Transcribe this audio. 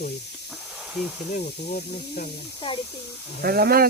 होईल. 300 लय होतो, वर नाही चालला. 350. मला.